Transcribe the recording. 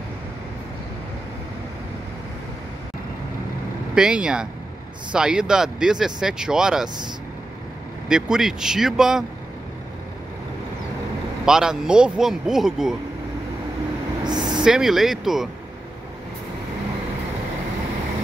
Penha, saída 17 horas, de Curitiba para Novo Hamburgo, semileito.